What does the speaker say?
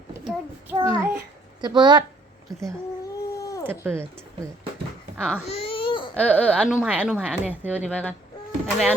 จะเปิด จะเปิด จะเปิด เอา เออ เอานมให้ เอานมให้ อันนี้ถืออันนี้ไว้ก่อน ให้แม่เอา